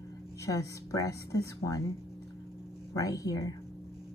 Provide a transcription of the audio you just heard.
Just press this one right here.